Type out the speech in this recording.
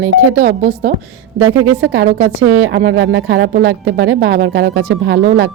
খেতে অভ্যস্ত। দেখা গেছে কারো কাছে আমার রান্না খারাপও লাগতে পারে বা আবার কারো কাছে ভালোও লাগতে।